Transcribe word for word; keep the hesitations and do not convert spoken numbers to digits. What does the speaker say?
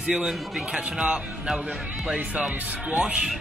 Zealand, been catching up. Now we're gonna play some squash.